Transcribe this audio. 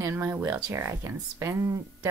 In my wheelchair, I can spin.